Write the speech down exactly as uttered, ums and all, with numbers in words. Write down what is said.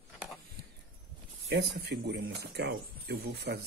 Essa figura musical eu vou fazer.